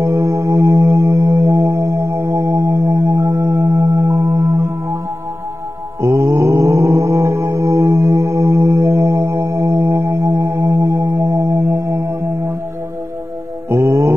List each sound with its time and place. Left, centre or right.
0.0 s music: right
3.7 s singing bowl: right
4.6 s music: right
5.9 s mantra: right
13.7 s music: right